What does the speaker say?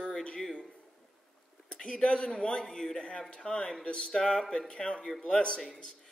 You. He doesn't want you to have time to stop and count your blessings.